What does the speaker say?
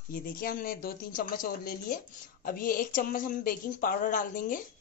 ये देखिए हमने 2-3 चम्मच और ले लिए। अब ये 1 चम्मच हम बेकिंग पाउडर डाल देंगे।